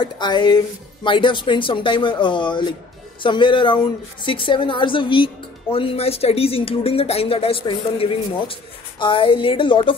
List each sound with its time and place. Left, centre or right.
0.0 s a woman's voice: centre